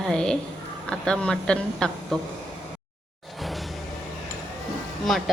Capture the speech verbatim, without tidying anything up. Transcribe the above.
आहे. आता मटण टाकतो. मटण.